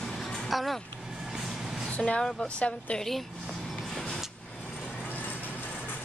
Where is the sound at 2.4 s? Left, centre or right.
Left.